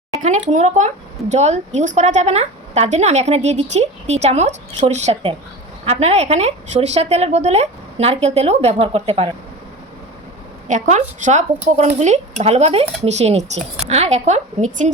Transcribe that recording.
এখানে কোনো রকম জল ইউজ করা যাবে না, তার জন্য আমি এখানে দিয়ে দিচ্ছি 3 চামচ সরিষার তেল। আপনারা এখানে সরিষার তেলের বদলে নারকেল তেলও ব্যবহার করতে পারেন। এখন সব উপকরণগুলি ভালোভাবে মিশিয়ে নিচ্ছি। আর এখন মিক্সিং।